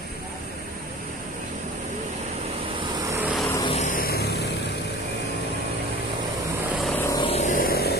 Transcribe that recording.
(no speech)